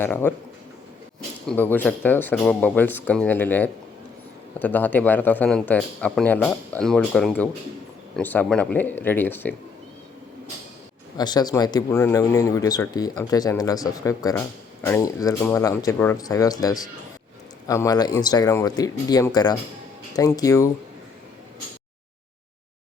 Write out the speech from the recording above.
आहोत. बघू शकता, सर्व बबल्स कमी झालेले आहेत. आता 10 ते 12 तासानंतर आपण याला अनमोल्ड करून घेऊ आणि साबण आपले रेडी असतील. अशाच माहितीपूर्ण नवीन नवीन व्हिडिओसाठी आमच्या चॅनलला सबस्क्राईब करा आणि जर तुम्हाला आमचे प्रोडक्ट्स हवे असल्यास आम्हाला इंस्टाग्रामवरती DM करा. Thank you.